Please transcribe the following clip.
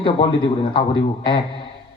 Bol didi gurinei tha puribo. Ek.